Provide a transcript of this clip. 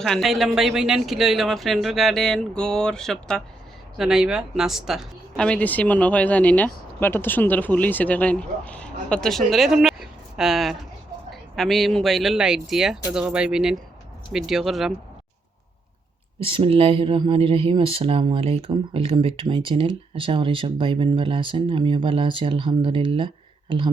আইলাম ভাই বইনাইন, কিলা অইলো আমার ফ্রেন্ডর গার্ডেন, ঘর, সবটা জানাইবা। নাস্তা আমি দিছি মনে হয়, জানি না, বাট অত সুন্দর ফুল অইছে, দেখরায়নি কত সুন্দর। এই তোমরা, আর আমি মোবাইলর লাইট দিয়া কত ভাই বইনাইন ভিডিও করলাম। বিসমিল্লাহির রহমানির রহিম। আসসালামু আলাইকুম। Welcome back to my channel. আশা করি সব ভাই বোন ভালা আছেন, আমিও ভালা আছি আলহামদুলিল্লাহ।